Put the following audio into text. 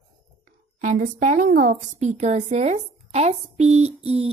And the spelling of speakers is S-P-E-A-K-E-R.